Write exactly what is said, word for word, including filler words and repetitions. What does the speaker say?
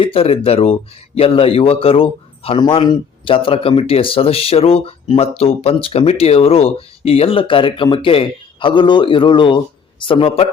ಉಪಸ್ಥಿತರಿದ್ದರು. ಎಲ್ಲ ಯುವಕರು, ಹನುಮಾನ್ ಜಾತ್ರಾ ಕಮಿಟಿಯ ಸದಸ್ಯರು ಮತ್ತು ಪಂಚ್ ಕಮಿಟಿಯವರು ಈ ಎಲ್ಲ ಕಾರ್ಯಕ್ರಮಕ್ಕೆ ಹಗಲು ಇರುಳು ಶ್ರಮಪಟ್ಟು.